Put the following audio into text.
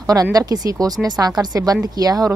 और अंदर किसी को उसने सांकर से बंद किया है और।